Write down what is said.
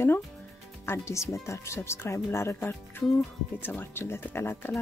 ነው። አዲስ መታችሁ subscribe ላደረጋችሁ፣ ቤተሰባችን ለተቀላቀላችሁ።